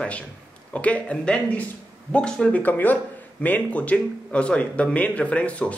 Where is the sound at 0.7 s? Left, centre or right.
Centre.